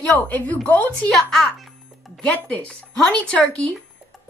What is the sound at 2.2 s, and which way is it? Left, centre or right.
A woman's voice, centre.